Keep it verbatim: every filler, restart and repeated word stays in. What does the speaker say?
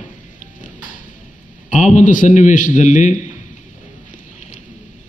ಆ ಒಂದು ಸನ್ನಿವೇಶದಲ್ಲಿ.